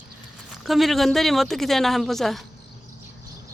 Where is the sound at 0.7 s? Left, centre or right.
Centre.